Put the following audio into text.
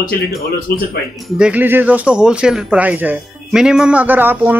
Wholesale price में। देख लीजिए दोस्तों, होलसेल प्राइस है। मिनिमम अगर आप ऑनलाइन।